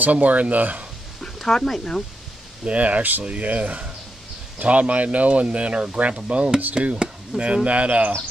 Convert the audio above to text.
Somewhere in the... Todd might know. Yeah, actually, yeah. Todd might know, and then our Grandpa Bones, too. And that,